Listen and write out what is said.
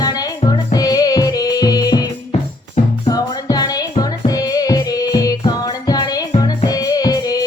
جانے گن تیرے، کون جانے گن تیرے، کون جانے گن تیرے۔